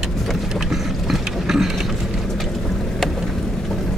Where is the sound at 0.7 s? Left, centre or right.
Centre.